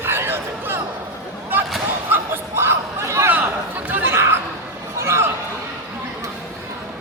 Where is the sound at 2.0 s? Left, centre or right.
Right.